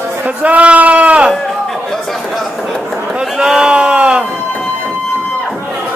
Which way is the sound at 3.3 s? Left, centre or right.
Centre.